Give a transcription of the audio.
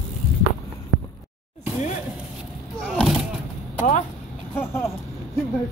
See it? Huh?